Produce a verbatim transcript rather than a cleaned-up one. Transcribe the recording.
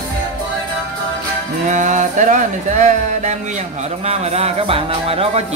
À, tới đó mình sẽ đem nguyên dàn thợ trong Nam này ra, các bạn nào ngoài đó có.